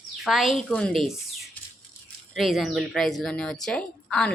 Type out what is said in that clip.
5 కుండీస్ reasonable ప్రైస్లోనే వచ్చాయి.